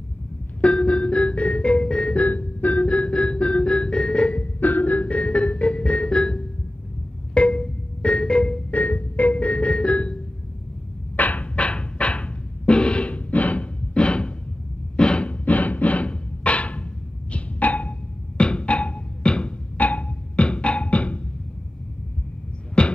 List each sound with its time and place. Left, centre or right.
0.6 s organ: centre
7.3 s music: centre
8.7 s organ: left
11.1 s music: left
17.3 s a sound: left
18.4 s music: centre
22.8 s music: centre